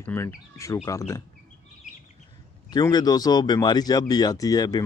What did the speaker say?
Treatment शुरू कर दें, क्योंकि दोस्तों बीमारी जब भी आती है।